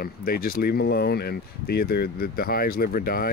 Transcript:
They just leave them alone, and the hives live or die.